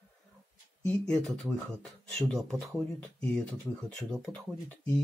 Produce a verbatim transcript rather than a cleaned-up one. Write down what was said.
И этот выход сюда подходит, и этот выход сюда подходит, и